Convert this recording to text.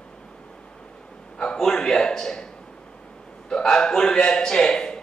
આ કુલ વ્યાજ છે. તો આ કુલ વ્યાજ છે.